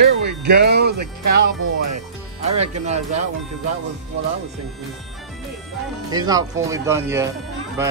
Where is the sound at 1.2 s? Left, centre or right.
Right.